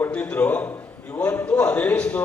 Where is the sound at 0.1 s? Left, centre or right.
Centre.